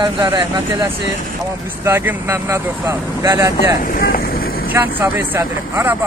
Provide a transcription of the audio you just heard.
Rəhmət eləsin. Amma Müstəqim Məmmədovla bələdiyyə, kənd sovet sədri hara.